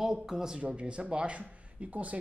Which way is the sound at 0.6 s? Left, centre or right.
Right.